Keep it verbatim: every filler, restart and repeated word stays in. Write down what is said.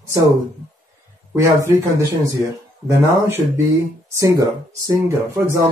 So we have three conditions here. The noun should be singular. Singular. For example.